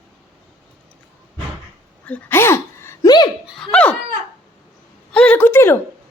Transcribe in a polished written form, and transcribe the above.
হ্যাঁ মিম, আলো আলো, এটা কইতে এলো।